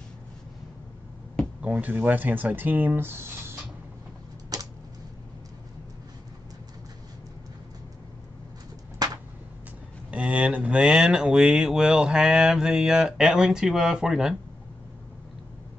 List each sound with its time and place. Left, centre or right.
1.6 s speech: right
4.5 s typewriter: right
9.0 s a sound: right
10.1 s speech: centre